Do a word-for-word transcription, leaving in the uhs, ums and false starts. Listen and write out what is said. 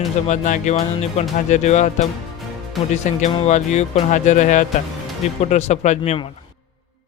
સમાજના આગેવાનોને પણ હાજર રહ્યા હતા. મોટી સંખ્યામાં વાલીઓ પણ હાજર રહ્યા હતા. રિપોર્ટર સફરાજ મેમણ.